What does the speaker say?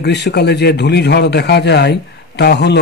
গ্রীষ্মকালে যে ধূলিঝড় দেখা যায় তা হল।